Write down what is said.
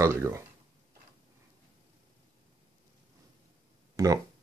How they go? No.